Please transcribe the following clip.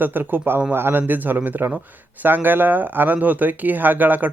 तर खूप आनंदित झालो मित्रांनो. सांगायला आनंद होतोय की हा गळा.